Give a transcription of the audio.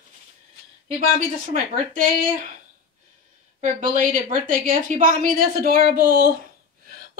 He bought me this for my birthday, for a belated birthday gift. He bought me this adorable